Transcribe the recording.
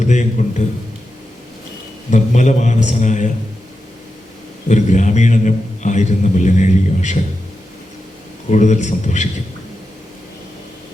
ഹൃദയം കൊണ്ട് നിർമ്മല മാനസനായ ഒരു ഗ്രാമീണനും ആയിരുന്ന മുല്ലനേഴി മാഷ് കൂടുതൽ സന്തോഷിക്കും.